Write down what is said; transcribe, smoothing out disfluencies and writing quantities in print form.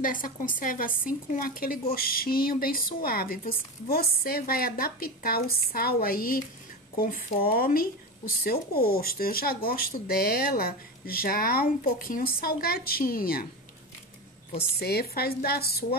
Dessa conserva assim com aquele gostinho bem suave. Você vai adaptar o sal aí conforme o seu gosto. Eu já gosto dela já um pouquinho salgadinha. Você faz da sua